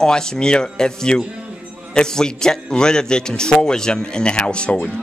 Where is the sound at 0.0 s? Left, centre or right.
Centre.